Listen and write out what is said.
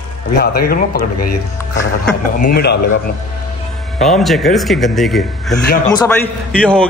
अभी हाथ आगे करूंगा, पकड़ लेगा ये तो फटाफट हाथ में, मुंह में डाल लेगा अपना। काम चेक कर इसके गंदे के गंदियां। मूसा भाई ये हो।